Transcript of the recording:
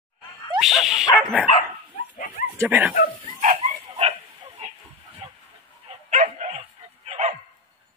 Come here. Jump in.